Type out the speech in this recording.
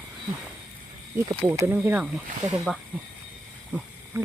อีกระปูตัวหนึงพี่น้องนี่จะเห็นปะนี่ นี่มัน